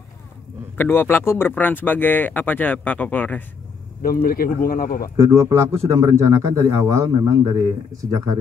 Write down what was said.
Kedua pelaku berperan sebagai apa aja, Pak Kapolres? Dan memiliki hubungan apa, Pak? Kedua pelaku sudah merencanakan dari awal, memang dari sejak hari.